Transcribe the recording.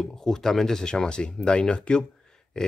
Justamente se llama así, Dino Skewb.